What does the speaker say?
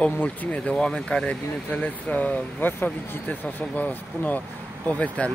O mulțime de oameni care, bineînțeles, să vă solicite sau să vă spună povestea.